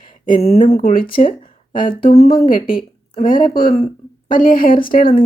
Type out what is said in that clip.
എന്നും കുളിച്ച് തുമ്പും കെട്ടി, വേറെ വലിയ ഹെയർ സ്റ്റൈലൊന്നും.